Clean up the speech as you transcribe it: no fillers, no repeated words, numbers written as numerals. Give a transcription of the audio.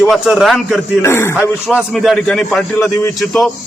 जीवाचं रान करतील, हा विश्वास मी त्या ठिकाणी पार्टीला देऊ इच्छितो.